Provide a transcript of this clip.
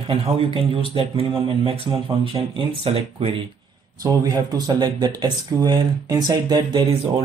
And how you can use that minimum and maximum function in select query. So we have to select that SQL. Inside that there is